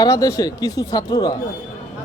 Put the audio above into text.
সারা দেশে কিছু ছাত্ররা।